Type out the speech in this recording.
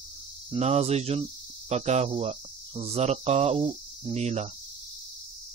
नाज़िजुन पका हुआ, ज़रक़ाउ नीला।